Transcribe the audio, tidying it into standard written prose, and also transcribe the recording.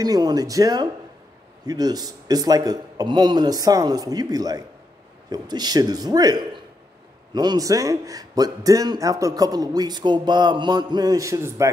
On the jail, you just, it's like a moment of silence where you be like, yo, this shit is real. You know what I'm saying? But then after a couple of weeks go by, a month, man, shit is back.